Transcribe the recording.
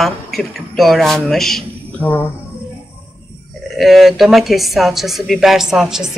Küp küp doğranmış. Tamam. Domates salçası, biber salçası.